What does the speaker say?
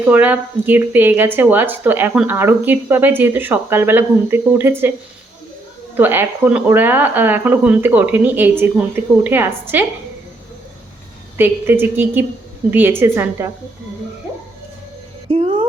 ওরা গিফট পেয়ে গেছে ওয়াচ, তো এখন আরও গিফট পাবে, যেহেতু সকালবেলা ঘুম থেকে উঠেছে। তো এখন ওরা এখনও ঘুম থেকে ওঠেনি, এই যে ঘুম থেকে উঠে আসছে দেখতে যে কি কি দিয়েছে সান্টা।